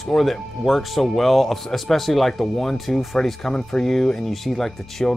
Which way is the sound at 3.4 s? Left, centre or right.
Left.